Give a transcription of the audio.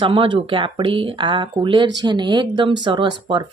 સમજવું કે આપણી આ કુલેર છે ને એકદમ સરસ પરફેક્ટ.